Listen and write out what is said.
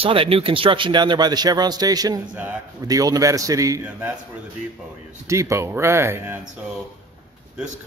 Saw that new construction down there by the Chevron station. Exactly. The old Nevada City. Yeah, and that's where the depot used to be. Depot, right. And so this